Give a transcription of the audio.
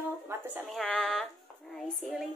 Mato sa mi ha. Bye, see you later.